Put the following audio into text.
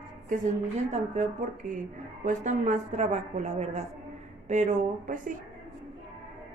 Que se ensucian tan feo porque cuesta más trabajo, la verdad. Pero pues sí.